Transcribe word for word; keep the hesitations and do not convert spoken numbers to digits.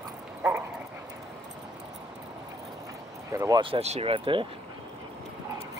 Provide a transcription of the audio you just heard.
Gotta watch that shit right there.